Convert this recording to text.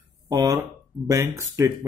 or bank statement.